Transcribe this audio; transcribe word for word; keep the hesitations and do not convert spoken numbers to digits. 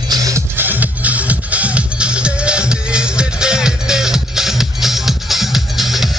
(no speech)